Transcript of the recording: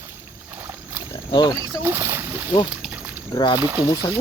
Oh. Oh, grabe pumusag.